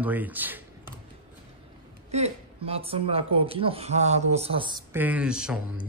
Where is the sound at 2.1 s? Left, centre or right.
Centre.